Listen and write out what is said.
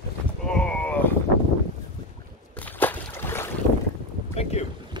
Oh. Thank you.